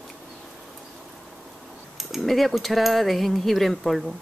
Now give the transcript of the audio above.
Media cucharada de jengibre en polvo.